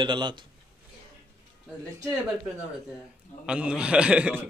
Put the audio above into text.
ಆತು. ಲೆಕ್ಚರ್ ಬರ್ಪೇನೆ. ಅಂದ್.